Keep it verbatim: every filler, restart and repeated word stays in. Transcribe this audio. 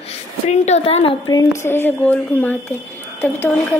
Print होता है ना, प्रिंट से ऐसे गोल घुमाते हैं तभी तो निकल।